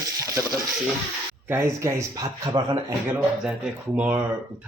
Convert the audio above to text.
হাতে পাতে বসি। গাইজ, ভাত খাবাৰ কাৰণে আহি গ'লো। যেনেকৈ ঘুমৰ উঠা।